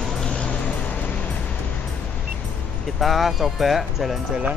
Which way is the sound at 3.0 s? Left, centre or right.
Centre.